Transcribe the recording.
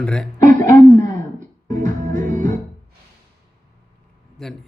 பண்ணுறேன். FM mode. தென்.